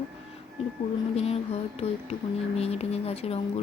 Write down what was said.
এটা পুরোনো দিনের ঘর, তো একটুখানি ভেঙে টেঙে গেছে রঙগুলো।